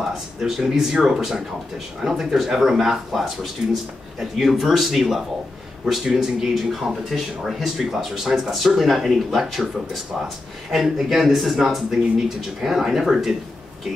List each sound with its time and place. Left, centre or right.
0.4 s speech: centre